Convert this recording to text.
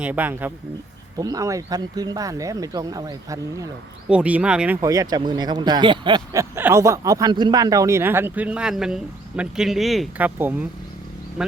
ไงบ้างครับ ผมเอาไอ้พันธุ์พื้นบ้านแล้วไม่ต้องเอาไอ้พันธุ์เนี่ยหรอก โอ้ดีมากเลยนะขออนุญาตจับมือหน่อยครับคุณตา เอาพันธุ์พื้นบ้านเรานี่นะ พันธุ์พื้นบ้านมันกินดี ครับผม มัน